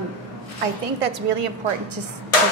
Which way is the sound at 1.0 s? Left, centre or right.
Right.